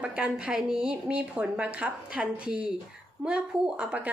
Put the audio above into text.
ประกันภัยนี้มีผลบังคับทันทีเมื่อผู้เอาประกัน